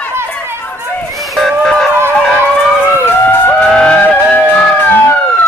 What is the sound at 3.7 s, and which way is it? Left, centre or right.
Music, centre.